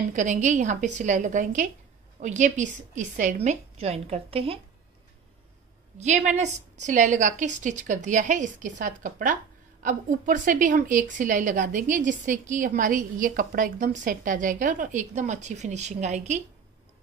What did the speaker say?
करेंगे, यहाँ पे सिलाई लगाएंगे और ये पीस इस साइड में ज्वाइन करते हैं। ये मैंने सिलाई लगा के स्टिच कर दिया है इसके साथ कपड़ा। अब ऊपर से भी हम एक सिलाई लगा देंगे जिससे कि हमारी ये कपड़ा एकदम सेट आ जाएगा और एकदम अच्छी फिनिशिंग आएगी।